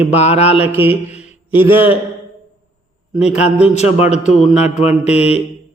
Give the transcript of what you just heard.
భారాలకి ఇదే నీకు అందించబడుతూ ఉన్నటువంటి.